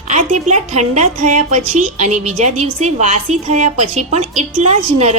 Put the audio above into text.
આ થેપલા ઠંડા થયા પછી અને બીજા દિવસે વાસી થયા પછી પણ એટલા જ નરમ.